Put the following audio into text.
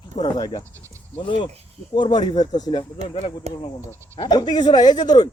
কি করা যায় গা? বন্ধু। কি করবারই পারতাছি না। বুঝলেন, বেলা বুদ্ধি করবো না বন্ধু। বুদ্ধি কিছু না, এই যে ধরুন।